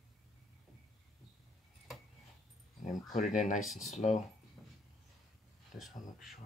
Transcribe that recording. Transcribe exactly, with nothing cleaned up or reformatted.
And then put it in nice and slow. This one looks short.